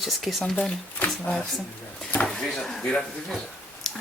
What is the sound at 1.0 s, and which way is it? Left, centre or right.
Speech, left.